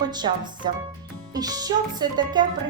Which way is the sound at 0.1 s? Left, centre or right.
Centre.